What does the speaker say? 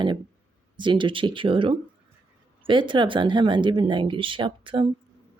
Zincir çekiyorum ve trabzanın hemen dibinden giriş yaptım.